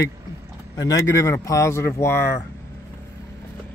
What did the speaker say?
A negative and a positive wire.